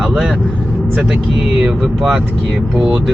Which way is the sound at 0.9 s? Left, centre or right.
Centre.